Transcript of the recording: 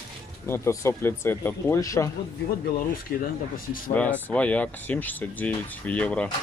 Ну, это соплица, это Польша. Вот белорусские, да, допустим, свояк. Да, свояк, 7,69 в евро.